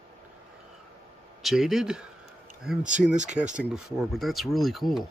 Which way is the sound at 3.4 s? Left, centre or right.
Centre.